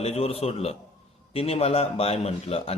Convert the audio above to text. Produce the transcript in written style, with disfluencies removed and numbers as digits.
कॉलेजवर सोडलं. तिने मला बाय म्हटलं.